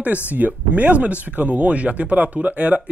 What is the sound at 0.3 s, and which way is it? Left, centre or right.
Speech, right.